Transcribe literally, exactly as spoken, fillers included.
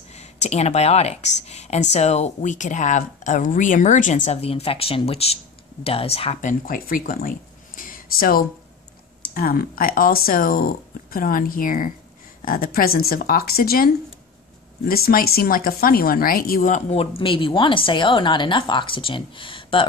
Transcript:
To antibiotics. And so we could have a reemergence of the infection, which does happen quite frequently. So um, I also put on here uh, the presence of oxygen. This might seem like a funny one, right? You would maybe want to say, oh, not enough oxygen. But